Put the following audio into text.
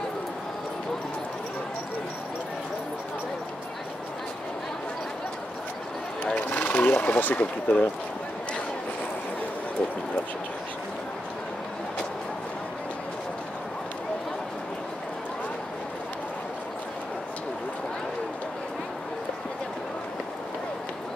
Ça y est, il a recommencé comme tout à l'heure. Oh, merde, ce truc.